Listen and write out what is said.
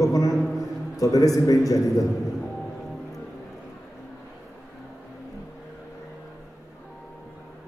بکنن تا برسیم به این جدیدا.